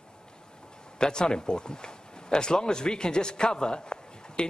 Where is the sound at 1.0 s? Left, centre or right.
Centre.